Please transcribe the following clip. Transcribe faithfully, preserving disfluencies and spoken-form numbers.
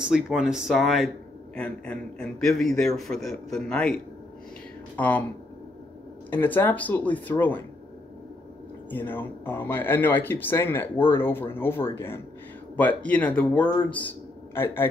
Sleep on his side and, and, and bivvy there for the, the night. Um, and it's absolutely thrilling. You know, um, I, I know I keep saying that word over and over again, but, you know, the words, I, I